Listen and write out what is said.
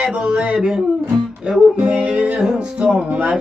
Believing it will mean so much.